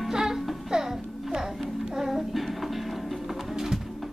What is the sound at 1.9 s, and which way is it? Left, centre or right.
Music, centre.